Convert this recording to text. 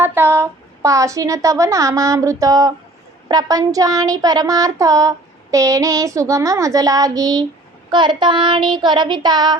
पाशीन तव नामामृत. प्रपंच आणि परमार्थ तेणे सुगम मजलागी. करता आणि करविता.